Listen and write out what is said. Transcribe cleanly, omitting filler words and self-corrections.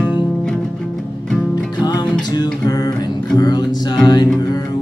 To come to her and curl inside her.